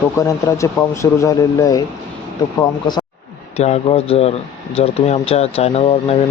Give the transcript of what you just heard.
Token यंत्राचे form सुरू झालेले आहे. तो फॉर्म कसा, त्या अगोदर जर तुम्ही आमच्या चॅनलवर नवीन.